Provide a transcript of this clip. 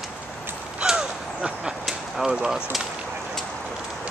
That was awesome.